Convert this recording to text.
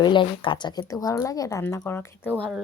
লাগে, কাঁচা খেতেও ভালো লাগে, রান্না করা খেতেও ভালো লাগে।